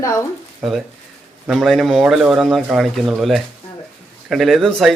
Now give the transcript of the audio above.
അതെ, നമ്മളതിന് മോഡൽ ഓരോന്നാ കാണിക്കുന്നുള്ളൂ അല്ലേ? കണ്ടില്ലേ? ഇത്.